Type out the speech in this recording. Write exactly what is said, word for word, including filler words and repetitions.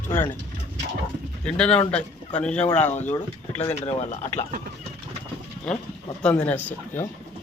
చూడండి, తింటూనే ఉంటాయి, ఒక్క నిమిషం కూడా ఆగవు. చూడు ఎట్లా తింటూనే వాళ్ళ అట్లా ఆ? మొత్తం తినేస్తాయి. ఇగో.